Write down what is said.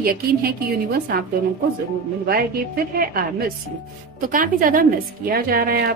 यकीन है कि यूनिवर्स आप दोनों को जरूर मिलवाएगी। फिर है I miss you, तो काफी ज्यादा मिस किया जा रहा है।